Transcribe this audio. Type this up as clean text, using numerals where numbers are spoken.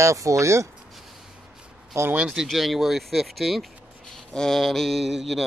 Have for you on Wednesday, January 15th. And he,